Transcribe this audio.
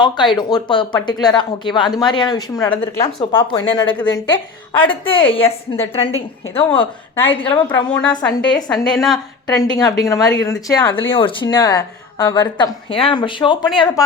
Lock ஆகிடும் ஒரு பர்டிகுலராக, ஓகேவா? அது மாதிரியான விஷயம் நடந்திருக்கலாம். ஸோ பார்ப்போம் என்ன நடக்குதுன்ட்டு. அடுத்து எஸ், இந்த ட்ரெண்டிங் ஏதோ ஞாயிற்றுக்கிழமை ப்ரமோனா சண்டே, சண்டேனா ட்ரெண்டிங் அப்படிங்கிற மாதிரி இருந்துச்சு. அதுலேயும் ஒரு சின்ன வருத்தம். ஏன்னா நம்ம ஷோ பண்ணி அதை.